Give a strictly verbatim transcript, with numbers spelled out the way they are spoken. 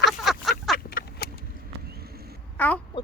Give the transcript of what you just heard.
เอา